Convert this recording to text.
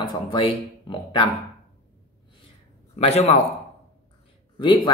Phạm vi 100. Bài số 1, viết.